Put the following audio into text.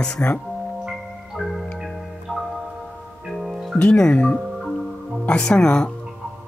すが、理念朝が。